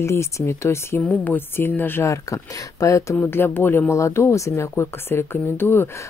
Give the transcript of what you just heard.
Листьями, то есть ему будет сильно жарко. Поэтому для более молодого замиокулькаса рекомендую.